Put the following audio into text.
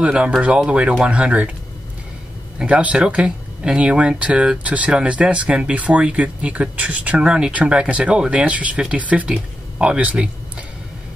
The numbers all the way to 100. And Gauss said, okay. And he went to sit on his desk, and before he could just turn around, he turned back and said, oh, the answer is 50-50, obviously.